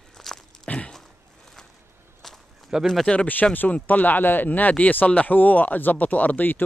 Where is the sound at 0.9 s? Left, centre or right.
Centre.